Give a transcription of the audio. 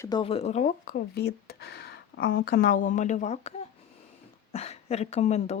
Чудовий урок від каналу Малюваки. Рекомендую.